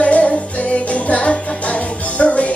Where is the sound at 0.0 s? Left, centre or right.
Left.